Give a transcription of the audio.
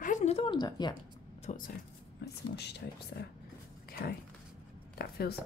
I had another one that, yeah, I thought so. Right, some washi tapes there. Okay, that feels